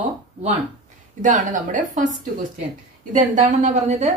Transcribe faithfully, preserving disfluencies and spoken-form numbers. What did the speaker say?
One. ഇതാണ് നമ്മുടെ first question. ഇതെന്താണെന്നാ പറഞ്ഞത്?